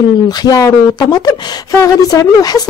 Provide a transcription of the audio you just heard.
الخيار والطماطم فغادي تعملوا حسب.